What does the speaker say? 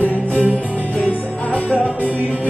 To a place I thought we.